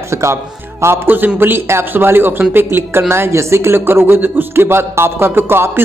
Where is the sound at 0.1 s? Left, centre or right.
Right.